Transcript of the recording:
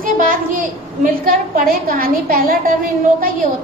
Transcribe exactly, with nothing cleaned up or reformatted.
उसके बाद ये मिलकर पढ़े कहानी। पहला टर्न इन लोगों का ये होता।